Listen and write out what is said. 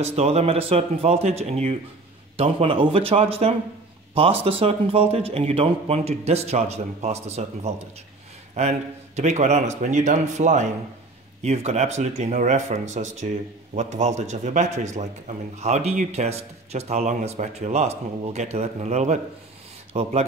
Store them at a certain voltage, and you don't want to overcharge them past a certain voltage, and you don't want to discharge them past a certain voltage. And to be quite honest, when you're done flying, you've got absolutely no reference as to what the voltage of your battery is like. I mean, how do you test just how long this battery will last? And we'll get to that in a little bit. We'll plug